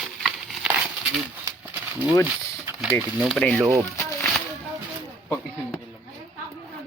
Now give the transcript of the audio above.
Goods. Hindi, tignan mo pa na yung loob. Pag.